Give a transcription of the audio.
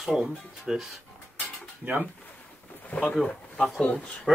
Home, it's this. Yum. Back home.